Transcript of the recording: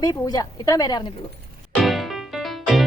പൂജ, ഇത്രയും പേരെ അറിഞ്ഞിട്ടുള്ളൂ.